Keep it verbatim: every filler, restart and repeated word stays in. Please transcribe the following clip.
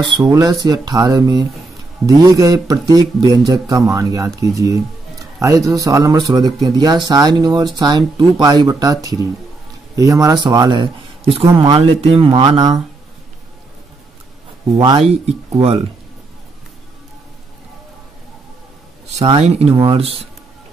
सोलह से अठारह में दिए गए प्रत्येक व्यंजक का मान ज्ञात कीजिए। आइए तो सवाल नंबर सोलह देखते हैं। दिया sine inverse sine two pi बटा थ्री, यही हमारा सवाल है। इसको हम मान लेते हैं, माना y equal sine inverse।